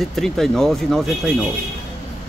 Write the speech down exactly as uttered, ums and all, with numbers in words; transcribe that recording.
trinta e nove reais e noventa e nove centavos.